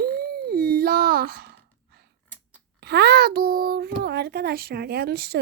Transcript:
Ha, doğru arkadaşlar, yanlış.